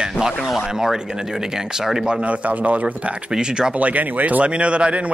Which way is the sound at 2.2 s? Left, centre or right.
Right.